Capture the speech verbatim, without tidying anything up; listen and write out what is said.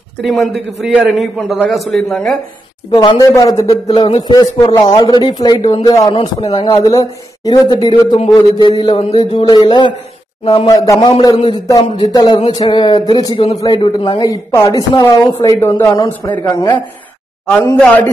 Three மந்த்துக்கு ஃப்ரீயாக renew பண்ணுறதாக சொல்லியிருந்தாங்க. இப்போ வந்தே பாரத் திட்டத்தில் வந்து ஃபேஸ் ஃபோரில் ஆல்ரெடி ஃப்ளைட் வந்து அனௌன்ஸ் பண்ணியிருந்தாங்க. அதில் இருபத்தெட்டு இருபத்தொம்போது தேதியில் வந்து ஜூலையில் நம்ம தமாம்ல இருந்து ஜித்தா ஜித்தால இருந்து திருச்சிக்கு வந்து ஃப்ளைட் விட்டுருந்தாங்க. இப்போ அடிஷ்னலாகவும் ஃப்ளைட் வந்து அனௌன்ஸ் பண்ணியிருக்காங்க. அந்த அடி.